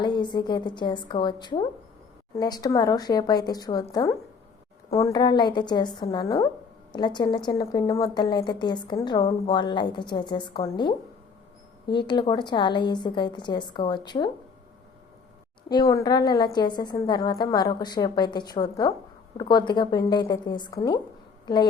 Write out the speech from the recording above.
ఈజీగా అయితే చేసుకోవచ్చు. నెక్స్ట్ మరో షేప్ అయితే చూద్దాం. ఉండ్రాళ్ళు అయితే చేస్తున్నాను. ఇలా చిన్న చిన్న పిండి ముద్దలను అయితే తీసుకుని రౌండ్ బాల్ అయితే చేసేసుకోండి. వీటిని కూడా చాలా ఈజీగా అయితే చేసుకోవచ్చు. ఈ ఉండ్రాళ్ళు ఇలా చేసేసిన తర్వాత మరొక షేప్ అయితే చూద్దాం. ఇప్పుడు కొద్దిగా పిండి అయితే తీసుకుని ఇలా.